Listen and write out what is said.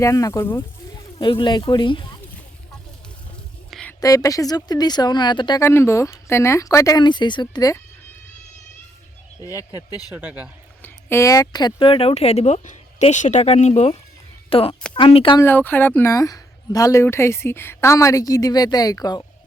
রান্না করব, ওইগুলাই করি। তো এই পাশে চুক্তি দিছ, ওনারা তো টাকা নিব, তাই না? কয় টাকা নিছে এই চুক্তিতে? এই এক ক্ষেত 150 টাকা। এই এক ক্ষেত পুরোটা উঠিয়ে দিব, 150 টাকা নিব। তো আমি কামলাও খারাপ না, ভালোই উঠাইছি। তা আমারে কি দিবে তাই কও।